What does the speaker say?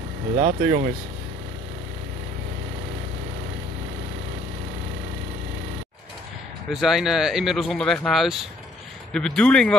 Later jongens. We zijn inmiddels onderweg naar huis. De bedoeling